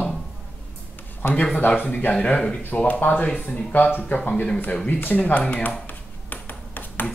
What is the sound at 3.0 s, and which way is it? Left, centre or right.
Speech, left.